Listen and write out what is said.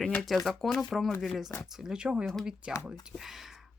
Прийняття закону про мобілізацію. Для чого його відтягують?